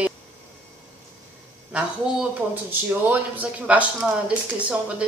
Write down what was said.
Na rua, ponto de ônibus. Aqui embaixo na descrição vou deixar.